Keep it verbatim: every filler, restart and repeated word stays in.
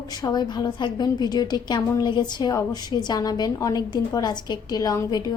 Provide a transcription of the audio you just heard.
সবাই ভালো থাকবেন। ভিডিওটি কেমন লেগেছে অবশ্যই জানাবেন। অনেক দিন পর আজকে একটি লং ভিডিও।